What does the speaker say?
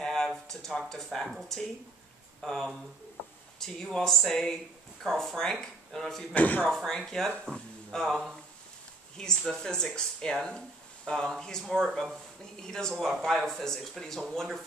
Have to talk to faculty. To you, I'll say Carl Frank. I don't know if you've met Carl Frank yet. He's the physics end. He's more of he does a lot of biophysics, but he's a wonderful